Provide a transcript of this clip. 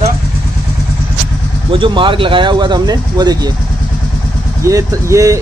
वो जो मार्क लगाया हुआ था हमने, वो देखिए ये।